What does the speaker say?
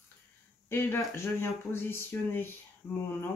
Et là, je viens positionner mon